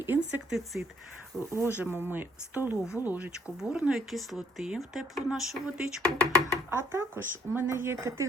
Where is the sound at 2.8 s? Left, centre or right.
Centre.